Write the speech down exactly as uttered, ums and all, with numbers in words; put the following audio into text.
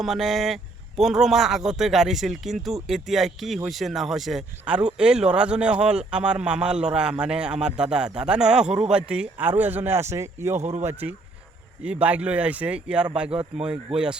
মানে পোন্ধৰ মাহ আগতে গাড়িছিল, কিন্তু এতিয়া কি হৈছে না হৈছে। আৰু এই ল'ৰাজনে হ'ল আমাৰ মামাৰ ল'ৰা, মানে আমাৰ দাদা, দাদা নহয়, সৰু ভাইটি। আৰু এজনে আছে, ইও সৰু ভাইটি, ই বাইক লৈ আহিছে। ইয়াৰ বাইকত মই গৈ আছোঁ।